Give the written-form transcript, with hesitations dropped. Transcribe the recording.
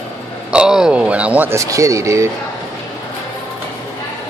Oh, and I want this kitty, dude.